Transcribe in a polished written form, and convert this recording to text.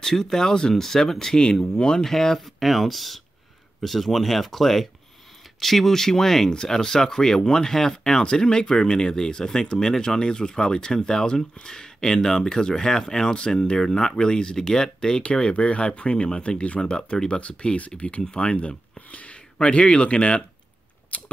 2017 1/2 ounce versus 1/2 clay. Chiwoo Chiwangs out of South Korea, 1/2 ounce. They didn't make very many of these. I think the mintage on these was probably 10,000. And because they're half ounce and they're not really easy to get, they carry a very high premium. I think these run about 30 bucks a piece if you can find them. Right here you're looking at